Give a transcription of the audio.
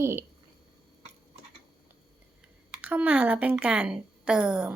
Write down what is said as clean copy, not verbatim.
เข้ามาแล้วเป็นการเติม